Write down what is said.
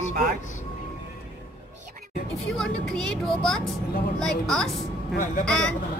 If you want to create robots like us and